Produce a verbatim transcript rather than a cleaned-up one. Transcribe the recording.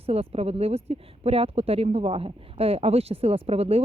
Сила справедливості, порядку та рівноваги. Е, А вища сила справедливості.